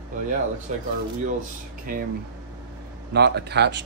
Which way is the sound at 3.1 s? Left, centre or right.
Right.